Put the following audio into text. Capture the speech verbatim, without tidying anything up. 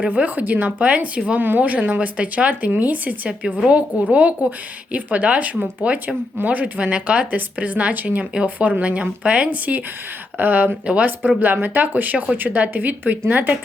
При виході на пенсію вам може не вистачати місяця, півроку, року, і в подальшому потім можуть виникати з призначенням і оформленням пенсії е, у вас проблеми. Також ще хочу дати відповідь на таке.